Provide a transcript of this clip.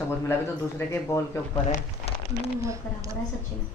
बहुत मिला अभी तो दूसरे के बॉल के ऊपर है। बहुत खराब हो रहा है सच्ची में।